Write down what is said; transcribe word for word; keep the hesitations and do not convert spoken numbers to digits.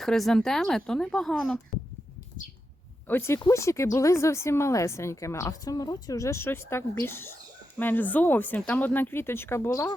Хризантеми, то непогано. Оці кущики були зовсім малесенькими, а в цьому році вже щось так більш-менш зовсім. Там одна квіточка була.